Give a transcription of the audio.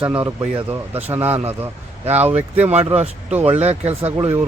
ಅವ್ರಿಗೆ ಬೈಯೋದು, ದರ್ಶನ ಅನ್ನೋದು. ಯಾವ ವ್ಯಕ್ತಿ ಮಾಡಿರೋ ಅಷ್ಟು ಒಳ್ಳೆಯ ಕೆಲಸಗಳು ಇವರು.